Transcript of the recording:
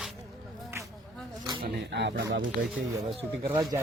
અને આ આપણા બાબુભાઈ છે, એ હવે શૂટિંગ કરવા જ જાય.